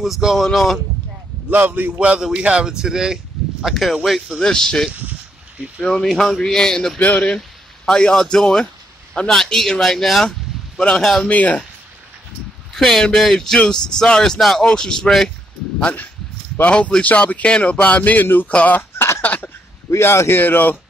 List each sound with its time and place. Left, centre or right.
0.0 s speech: centre
1.5 s a man's voice: right
2.0 s speech: centre
3.7 s speech: centre
4.4 s speech: centre
7.0 s speech: left; by 10.3 s centre
10.8 s speech: centre
12.7 s speech: centre
16.6 s speech: left
18.8 s a sound: left
19.2 s throat clearing: left
20.0 s a man's voice: left